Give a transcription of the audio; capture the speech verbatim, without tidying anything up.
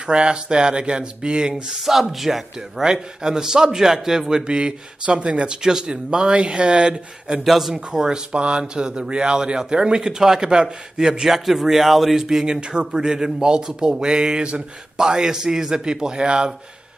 Contrast that against being subjective, right? And the subjective would be something that's just in my head and doesn't correspond to the reality out there. And we could talk about the objective realities being interpreted in multiple ways and biases that people have.